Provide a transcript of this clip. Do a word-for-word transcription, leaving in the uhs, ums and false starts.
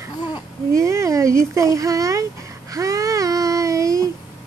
Yeah, you say hi? Hi.